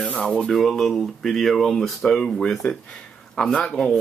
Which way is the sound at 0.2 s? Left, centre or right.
Left.